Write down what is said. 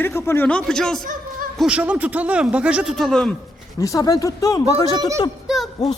Kapanıyor, ne yapacağız? Koşalım, tutalım, bagajı tutalım. Nisa, ben tuttum, bagajı tuttum. O.